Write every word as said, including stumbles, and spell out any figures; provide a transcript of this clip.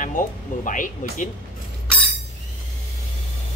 hai mốt, mười bảy, mười chín.